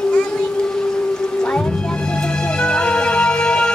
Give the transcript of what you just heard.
Why don't you have to take your gloves off?